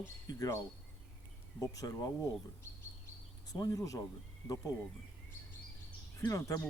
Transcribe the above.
I grał, bo przerwał łowy. Słoń różowy, do połowy. Chwilę temu.